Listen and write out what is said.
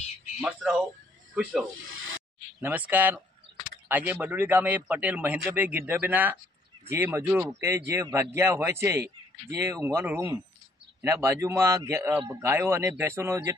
મસ્ત રહો, ખુશ રહો. નમસ્કાર. આજે બડોલી ગામે પટેલ મહેન્દ્રભાઈ ગિરધરભાઈના જે મજૂર કે જે ભાગ્યા હોય છે, જે ઊંઘવાનો રૂમ, એના બાજુમાં ગાયો અને ભેંસોનો જે